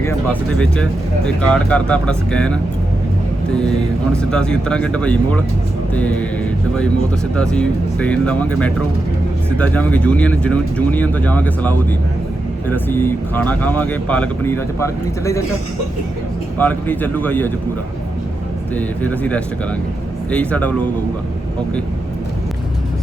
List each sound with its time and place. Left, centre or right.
0.0 s speech: centre
7.3 s speech: centre
16.6 s speech: centre
18.7 s speech: centre